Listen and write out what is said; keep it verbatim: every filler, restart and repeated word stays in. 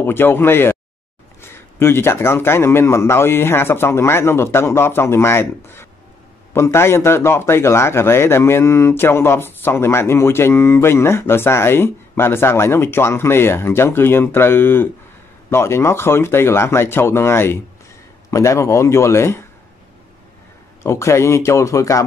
បញ្ចូលគ្នា គឺជាចតុកោណកែងដែលមានបណ្ដោយហាសិបសង់ទីម៉ែត្រនិងទទឹងដប់សង់ទីម៉ែត្រ ប៉ុន្តែយើងត្រូវដកផ្ទៃក្រឡាការ៉េដែលមានជ្រុងដប់សង់ទីម៉ែត្រនេះមួយចេញវិញណា ដោយសារអី? បាទ ដោយសារកន្លែងហ្នឹងវាជាន់គ្នា អញ្ចឹងគឺយើងត្រូវដកចេញមកឃើញផ្ទៃក្រឡាផ្នែកឆូតហ្នឹងហើយ។ មិនដែរបងប្អូនយល់ទេ? OK យើងចូលធ្វើការ។